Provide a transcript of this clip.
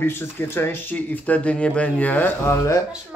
Wszystkie części i wtedy nie będzie, ale...